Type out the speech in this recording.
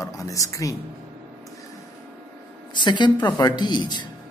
On a screen. Second property is